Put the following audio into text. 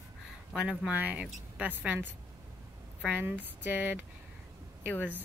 One of my best friend's friends did. It was